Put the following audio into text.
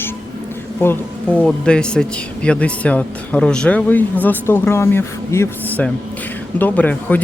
По 10,50 рожевий за 100 грамів і все. Добре, ходімо.